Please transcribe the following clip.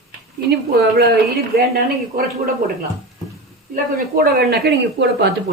இனிப்பு அவ்வளோ இனிப்பு வேண்டாம்னு நீங்கள் குறைச்சி கூட போட்டுக்கலாம். இல்லை கொஞ்சம் கூட வேணுனாக்கா நீங்கள் கூட பார்த்து.